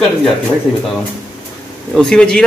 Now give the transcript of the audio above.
Cut जाती है भाई, सही बता रहा हूँ। उसी में जीरा।